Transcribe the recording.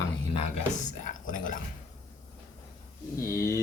Ang hinagas. Kunin ko lang.